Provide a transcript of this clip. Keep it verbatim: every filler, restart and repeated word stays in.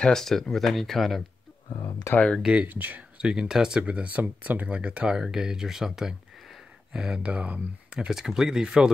Test it with any kind of um, tire gauge. So you can test it with a, some something like a tire gauge or something. And um, if it's completely filled